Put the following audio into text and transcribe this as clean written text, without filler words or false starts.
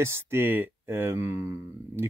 Di